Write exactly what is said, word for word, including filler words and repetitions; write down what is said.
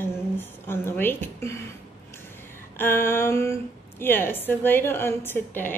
On the week. Um, yeah, so later on today,